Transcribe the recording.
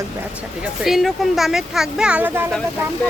আচ্ছা, ঠিক আছে? তিন রকম দামের থাকবে, আলাদা আলাদা দাম।